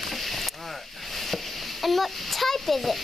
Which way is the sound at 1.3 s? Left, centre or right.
Centre.